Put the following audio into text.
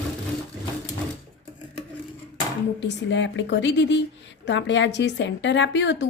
મોટી સિલાઈ આપણે કરી દીધી. તો આપણે આ જે સેન્ટર આપ્યું હતું.